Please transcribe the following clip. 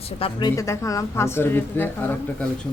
তারপরে এটা দেখালাম, ফার্স্ট হালকার ভিতরে আর একটা কালেকশন।